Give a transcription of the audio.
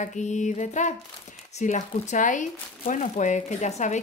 Aquí detrás. Si la escucháis, bueno, pues que ya sabéis.